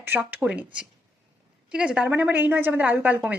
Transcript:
Attract করে নিচ্ছি, ঠিক আছে? তার মানে আবার এই নয় যে আমাদের আয়ুকাল কমে।